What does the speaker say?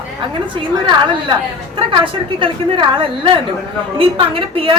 അങ്ങനെ ചെയ്യുന്ന ഒരാളല്ല, ഇത്ര കാശിറക്കി കളിക്കുന്ന ഒരാളല്ല അനു. ഇനിയിപ്പൊ അങ്ങനെ PR.